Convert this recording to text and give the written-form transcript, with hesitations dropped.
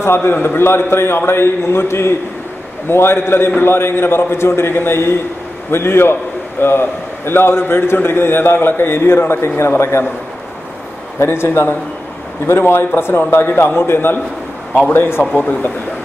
സാധ്യതയുണ്ട്. പിള്ളേർ ഇത്രയും അവിടെ ഈ 3000-ലധികം പിള്ളേരെ ഇങ്ങനെ വിറപ്പിച്ചുകൊണ്ടിരിക്കുന്ന ഈ വലിയ എല്ലാവരും പേടിച്ചുകൊണ്ടിരിക്കുന്ന നേതാക്കളൊക്കെ എലിയറണൊക്കെ ഇങ്ങനെ വിറയ്ക്കാൻ തുടങ്ങി. കാര്യം വെച്ചാൽ എന്താണ്, ഇവരുമായി പ്രശ്നം ഉണ്ടാക്കിയിട്ട് അങ്ങോട്ട് ചെന്നാൽ അവിടെയും സപ്പോർട്ട് കിട്ടത്തില്ല.